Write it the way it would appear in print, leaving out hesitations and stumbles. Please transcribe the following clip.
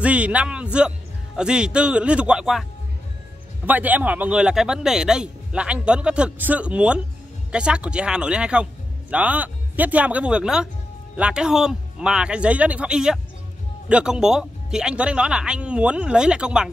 Dì Năm, Dượng, dì Tư liên tục gọi qua. Vậy thì em hỏi mọi người là cái vấn đề ở đây là anh Tuấn có thực sự muốn cái xác của chị Hà nổi lên hay không? Đó. Tiếp theo một cái vụ việc nữa là cái hôm mà cái giấy giám định pháp y á được công bố thì anh Tuấn anh nói là anh muốn lấy lại công bằng.